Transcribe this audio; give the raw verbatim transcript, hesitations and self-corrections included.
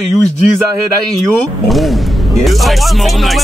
Use G's out here, that ain't you. Oh. Yeah. Like smoke, I'm like.